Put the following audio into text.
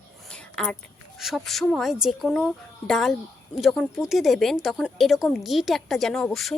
আর সব সময় যে কোনো ডাল যখন পুঁতে দেবেন তখন এরকম গিট একটা যেন অবশ্যই।